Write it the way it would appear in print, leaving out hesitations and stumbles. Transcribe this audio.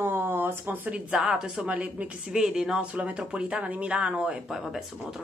Sponsorizzato, insomma, che si vede, no, sulla metropolitana di Milano, e poi vabbè, insomma, lo